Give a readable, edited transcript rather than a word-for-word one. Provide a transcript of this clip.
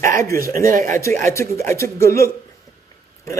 Address, and then I took a good look, and